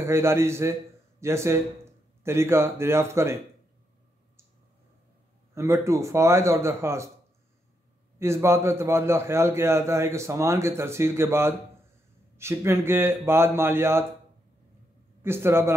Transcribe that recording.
ख़रीदारी से जैसे तरीका दरियाफ़्त करें। नंबर 2, फ़वाइद और दरख्वास्त। इस बात पर तबादला ख़याल किया जाता है कि सामान के तरसील के बाद, शिपमेंट के बाद मालियात किस तरह।